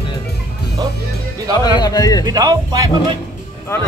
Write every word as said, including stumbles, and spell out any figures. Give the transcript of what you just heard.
វីដេអូ អត់អី វីដេអូបែបមកវិញ។ អត់។